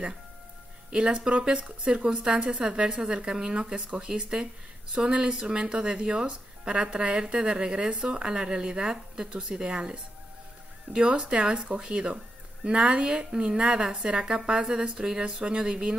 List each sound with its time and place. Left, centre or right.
0.8 s a woman's voice: right